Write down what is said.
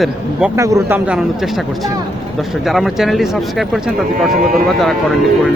বকনা গরুর দাম জানানোর চেষ্টা করছি। দর্শক, যারা আমার চ্যানেলটি সাবস্ক্রাইব করেছেন তাদেরকে অসংখ্য ধন্যবাদ, যারা করেননি করে।